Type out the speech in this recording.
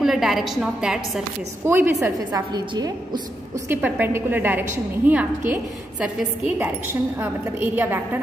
Direction of that surface. कोई भी surface आप लीजिए, उसके परपेंडिकुलर डायरेक्शन में ही आपके सरफेस की डायरेक्शन, मतलब एरिया वेक्टर।